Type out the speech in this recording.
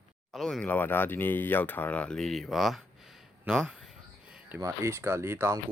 အားလုံးမင်္ဂလာပါ။ဒါဒီနေ့ရောက်ထားတာလေးတွေပါနော်ဒီမှာ age က